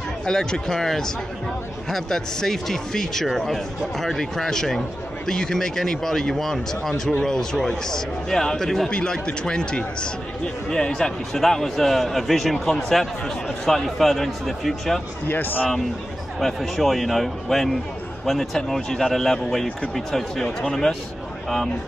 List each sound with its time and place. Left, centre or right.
0.2 s speech: centre
8.9 s speech: centre
15.2 s speech: left
16.3 s speech: centre